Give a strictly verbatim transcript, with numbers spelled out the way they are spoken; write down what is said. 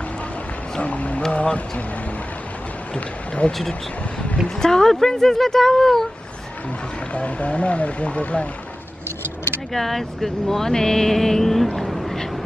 Towel, princess towel. Hi guys, good morning.